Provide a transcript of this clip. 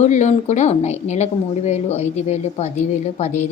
Gold loan కూడా ఉన్నాయి. నెలకు 3,000, 5,000, 10,000, 15.